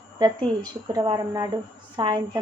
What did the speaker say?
ప్రతి శుక్రవారం నాడు సాయంత్రం.